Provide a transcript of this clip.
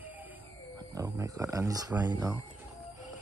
Oh my God, and it's fine now.